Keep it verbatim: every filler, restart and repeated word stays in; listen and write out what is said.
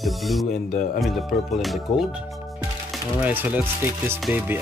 The blue and the, I mean the purple and the gold. All right, so let's take this baby.